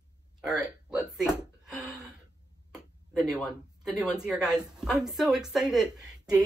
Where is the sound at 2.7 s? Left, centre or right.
Centre.